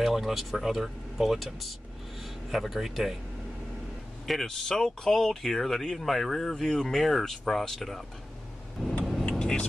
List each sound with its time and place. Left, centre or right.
0.0 s speech: centre
4.3 s speech: centre
8.8 s vehicle: centre